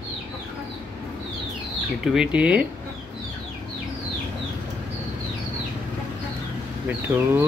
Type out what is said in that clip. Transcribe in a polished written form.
मिट्टू बेटे, मिट्टू।